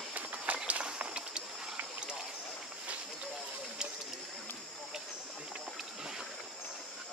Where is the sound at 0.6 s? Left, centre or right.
Right.